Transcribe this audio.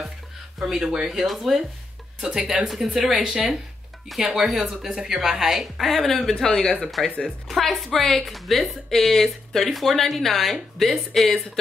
For me to wear heels with. So take that into consideration. You can't wear heels with this if you're my height. I haven't even been telling you guys the prices. Price break. This is $34.99. This is